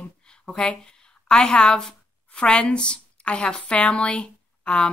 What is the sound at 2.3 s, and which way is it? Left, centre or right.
A woman's voice, left.